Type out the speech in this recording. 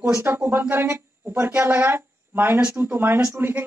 कोष्टक को बंद करेंगे, ऊपर क्या लगा है -2, तो -2 लिखेंगे।